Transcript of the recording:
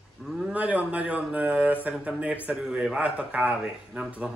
Nagyon-nagyon szerintem népszerűvé vált a kávé. Nem tudom,